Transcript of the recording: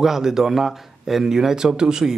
Uga hadli doonaa United sababta usoo.